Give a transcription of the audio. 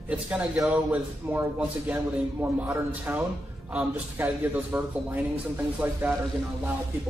It's going to go with more, once again, with a more modern tone, just to kind of give those vertical linings and things like that are going to allow people